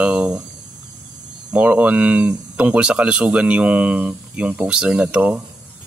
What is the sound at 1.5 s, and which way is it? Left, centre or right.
Speech, centre.